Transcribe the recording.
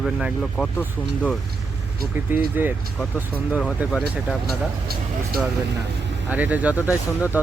না এগুলো কত সুন্দর, প্রকৃতি যে কত সুন্দর হতে পারে সেটা আপনারা বুঝতে পারবেন না। আর এটা যতটাই সুন্দর।